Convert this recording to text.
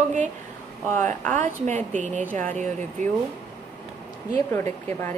होंगे। और आज मैं देने जा रही हूँ रिव्यू ये प्रोडक्ट के बारे।